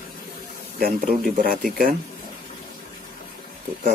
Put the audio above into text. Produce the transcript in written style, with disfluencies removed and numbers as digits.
Dan perlu diperhatikan,